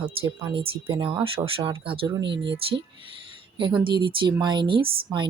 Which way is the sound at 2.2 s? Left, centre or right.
Right.